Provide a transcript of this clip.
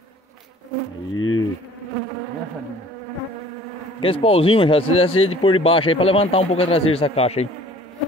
Aí. Aqueles pauzinhos, já você de por debaixo aí pra levantar um pouco a traseira dessa caixa aí.